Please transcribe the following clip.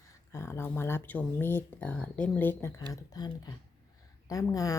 ค่ะเรามารับชมมีดเล่มเล็กนะคะ ทุกท่านค่ะ ด้ามงา